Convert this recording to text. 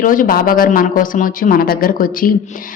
ఈరోజు బాబాగారు మన కోసం వచ్చి మన దగ్గరకు వచ్చి